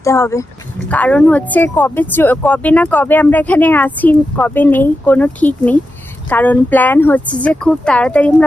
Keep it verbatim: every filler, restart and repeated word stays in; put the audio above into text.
হবে, কারণ হচ্ছে কবে কবে না কবে আমরা এখানে আছি, কবে নেই, কোনো ঠিক নেই। কারণ প্ল্যান হচ্ছে যে খুব তাড়াতাড়ি আমরা।